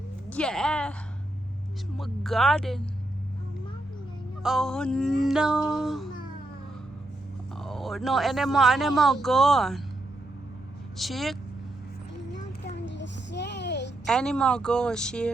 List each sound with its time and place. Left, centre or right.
0.3 s speech: centre
2.0 s speech: centre
4.4 s speech: centre
7.6 s speech: centre
10.9 s speech: centre
12.3 s a sound: left
14.1 s speech: centre